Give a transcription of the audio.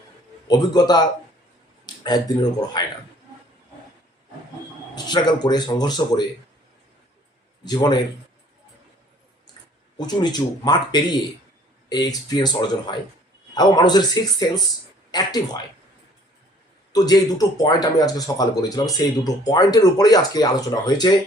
অভিজ্ঞতা একদিনের উপর হয় না, স্ট্রাগল করে, সংঘর্ষ করে, জীবনের উঁচু নিচু মাঠ পেরিয়ে এই এক্সপিরিয়েন্স অর্জন হয় এবং মানুষের six sense active হয়। তো যেই দুটো পয়েন্ট আমি আজকে সকালে বলেছিলাম, সেই দুটো পয়েন্টের উপরেই আজকে আলোচনা হয়েছে।